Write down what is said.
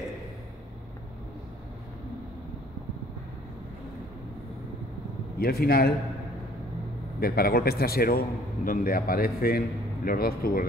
Y el final del paragolpes trasero, donde aparecen los dos tubos.